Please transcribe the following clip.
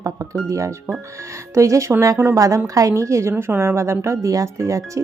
পাপাকেও দিয়ে আসবো। তো এই যে সোনা এখনও বাদাম খায়নি, সেই জন্য সোনার বাদামটাও দিয়ে আসতে যাচ্ছি।